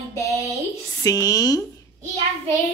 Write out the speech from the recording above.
10. Sim. E a verde.